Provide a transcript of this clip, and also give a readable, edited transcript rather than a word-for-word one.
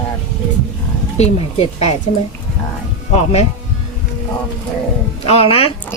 ปีใหม่78ใช่ไหม ออกไหม ออกนะ